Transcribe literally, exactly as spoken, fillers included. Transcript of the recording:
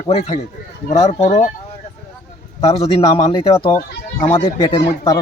করেই থাকে। করার পরও তারা যদি না মানলে তো আমাদের পেটের মধ্যে তারা।